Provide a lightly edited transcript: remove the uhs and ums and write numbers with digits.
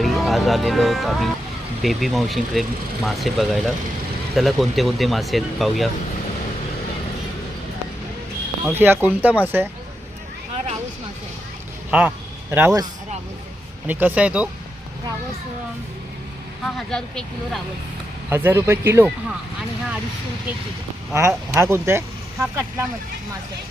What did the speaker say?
आज आलेलो आहोत आम्ही बेबी मावशींकडे मासे बघायला. चला, कोणते कोणते मासे आहेत पाहूया. मावशी, हा कोणता मासा आहे? हा रावस मासा आहे. हा रावस. रावस आहे. आणि कसा आहे तो? रावस हा 1000 रुपये किलो रावस. 1000 रुपये किलो. हा, आणि हा 250 रुपये किलो. हा कोणता आहे? हा कटला मासा आहे.